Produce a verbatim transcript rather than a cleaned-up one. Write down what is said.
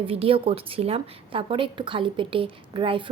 Video করছিলাম। তারপরে একটু খালি পেটে ড্রাই।